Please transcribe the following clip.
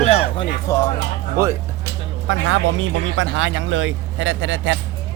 แล้วเท่านี้สอง โอ้ย ปัญหาบ่มี บ่มีปัญหาหยังเลย แท้แท้แท้แท้